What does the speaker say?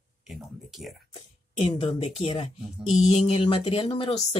En donde quiera. En donde quiera. Y en el material número 6.